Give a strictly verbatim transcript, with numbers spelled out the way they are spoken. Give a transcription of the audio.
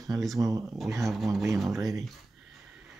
At least one, we have one win already.